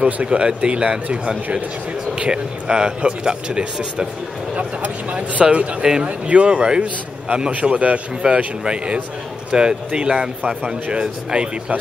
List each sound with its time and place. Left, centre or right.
0.0 s speech: right
4.6 s speech: right
7.7 s speech: right
8.2 s speech: centre
8.6 s speech: right